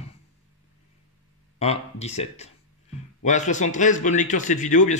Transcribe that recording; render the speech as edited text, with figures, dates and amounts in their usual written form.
1, 17. Voilà, 73, bonne lecture de cette vidéo, bien